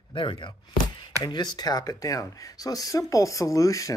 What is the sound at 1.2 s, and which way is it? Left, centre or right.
Speech, left.